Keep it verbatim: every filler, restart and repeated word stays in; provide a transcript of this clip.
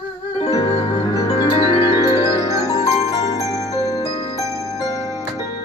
(no speech)